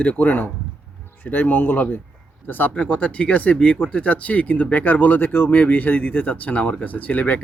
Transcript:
করে নাও, সেটাই মঙ্গল হবে। চাচা আপনার কথা ঠিক আছে, বিয়ে করতে চাচ্ছি, কিন্তু বেকার বলে তো কেউ মেয়ে বিয়ে শাদী দিতে চাচ্ছে না আমার কাছে, ছেলে বেকার।